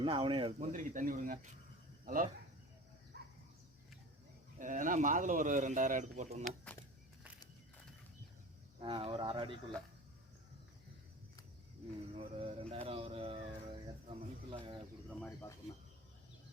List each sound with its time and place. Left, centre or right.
0.0 s speech: right
0.6 s a man's voice: right
4.5 s a man's voice: right
8.8 s speech: right
12.1 s music: right
15.2 s speech: centre